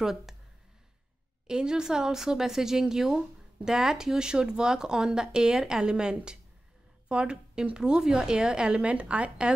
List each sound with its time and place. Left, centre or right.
0.0 s speech: centre
1.5 s speech: centre